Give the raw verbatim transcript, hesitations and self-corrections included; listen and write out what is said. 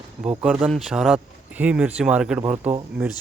भोकरदन शहरात ही मिरची मार्केट भरतो. मिरची.